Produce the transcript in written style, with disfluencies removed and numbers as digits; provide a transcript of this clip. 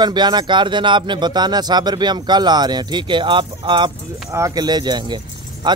बयाना कर देना, आपने बताना साबिर भी हम कल आ रहे हैं, ठीक है, आप आके ले जाएंगे।